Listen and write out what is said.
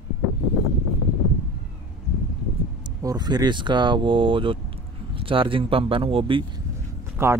और फिर इसका वो जो चार्जिंग पंप है ना वो भी काट।